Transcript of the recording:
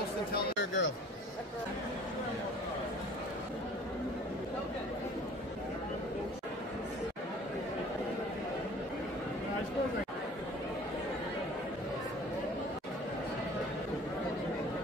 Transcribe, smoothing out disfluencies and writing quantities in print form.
Tell her girl.